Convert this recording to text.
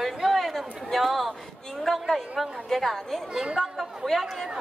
절묘에는요, 인간과 인간관계가 아닌 인간과 고양이의